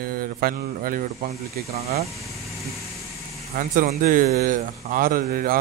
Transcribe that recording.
Final value எடுப்பாங்கன்னு சொல்லி கேட்குறாங்க. Answer வந்து ஆறு.